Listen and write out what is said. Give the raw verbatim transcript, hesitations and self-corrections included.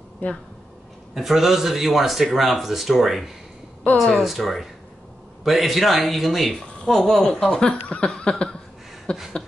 Yeah. And for those of you who want to stick around for the story, I'll tell you the story. But if you don't, you can leave. Whoa, whoa, whoa.